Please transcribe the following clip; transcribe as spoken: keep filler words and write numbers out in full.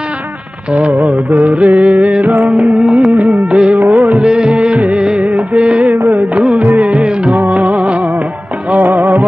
ආදරේ රන් දෙවොලේ දේව දුවේ මා.